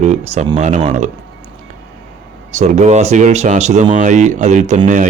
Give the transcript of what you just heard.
സമ്മാനമാണത്. സ്വർഗവാസികൾ ശാശ്വതമായി അതിൽ തന്നെ.